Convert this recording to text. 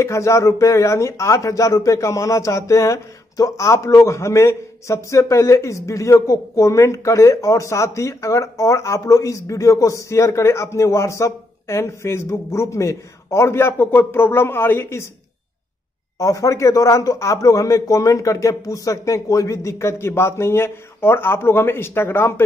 1000 रुपये यानी 8000 रुपये कमाना चाहते हैं तो आप लोग हमें सबसे पहले इस वीडियो को कमेंट करें और साथ ही अगर और आप लोग इस वीडियो को शेयर करें अपने WhatsApp and Facebook group में। और भी आपको कोई प्रॉब्लम आ रही है इस ऑफर के दौरान तो आप लोग हमें कमेंट करके पूछ सकते हैं, कोई भी दिक्कत की बात नहीं है। और आप लोग हमें इंस्टाग्राम पे।